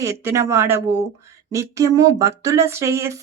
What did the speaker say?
ఎత్తినవాడవు, నిత్యము భక్తుల శ్రేయస్సు.